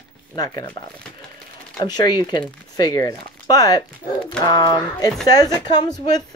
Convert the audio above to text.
Not going to bother. I'm sure you can figure it out. But it says it comes with